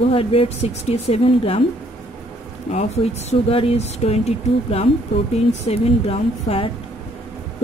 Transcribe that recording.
Carbohydrate 67 gram, of which sugar is 22 gram, protein 7 gram, fat.